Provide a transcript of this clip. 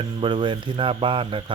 เป็นบริเวณที่หน้าบ้านนะครับ